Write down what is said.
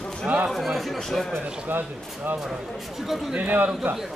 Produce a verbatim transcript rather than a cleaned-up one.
Tako, majstore, super, ne pokazuj. Bravo, radi. Gdje je lijeva ruka?